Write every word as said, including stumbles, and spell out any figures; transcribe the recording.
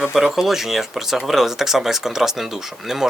Переохолодження, я ж про це говорив, це так само, як з контрастним душем. Не можна.